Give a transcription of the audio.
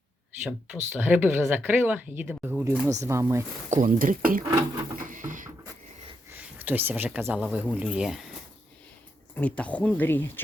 Щоб просто гриби вже закрила, їдемо, вигулюємо з вами кондрики. Хтось, я вже казала, вигулює мітохондрії.